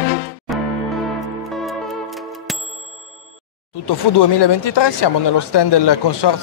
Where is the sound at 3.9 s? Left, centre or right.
Left.